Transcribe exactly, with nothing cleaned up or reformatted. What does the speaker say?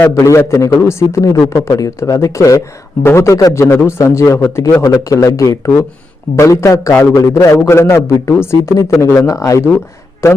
ಬೆಳೆಯ ತೆನೆಗಳು ಸೀತನಿ ರೂಪ ಪಡೆಯುತ್ತವೆ. ಅದಕ್ಕೆ ಬಹುತೇಕ ಜನರು ಸಂಜೆಯ ಹೊತ್ತಿಗೆ ಹೊಲಕ್ಕೆ ಲಗ್ಗೆ ಇಟ್ಟು ಬಲಿತ ಕಾಳುಗಳಿದ್ರೆ ಅವುಗಳನ್ನು ಬಿಟ್ಟು ಸೀತನಿ ತೆನೆಗಳನ್ನು ಆಯ್ದು.